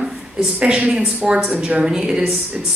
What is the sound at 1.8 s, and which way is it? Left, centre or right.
Speech, centre.